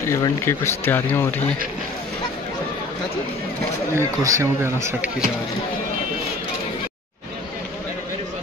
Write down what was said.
Event की कुछ तैयारियां हो रही हैं, ये कुर्सियाँ वगैरह सेट की जा रही हैं।